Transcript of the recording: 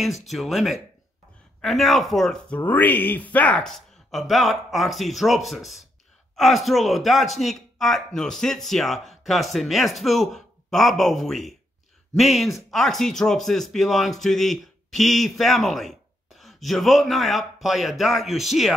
To limit. And now for three facts about Oxytropsis. Остролодочник относится к семейству бобовые. Means Oxytropsis belongs to the pea family. Животное поедающее.